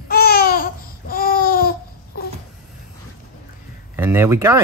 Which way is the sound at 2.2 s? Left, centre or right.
Left.